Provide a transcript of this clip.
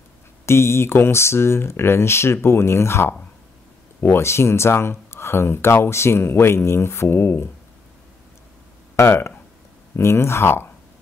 第一公司人事部您好，我姓张，很高兴为您服务。二，您好。